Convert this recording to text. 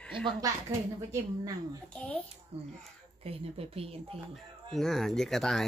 Ih ƀơ̆ng klă kơ anai pơčim năng. Kơ anai pơphi ăn thi. Nă, jĕ kơ ta.